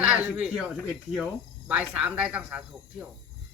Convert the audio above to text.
ได้เลยพี่ 10 เที่ยว 11 เที่ยว บ่าย 3ได้ตั้ง36เที่ยว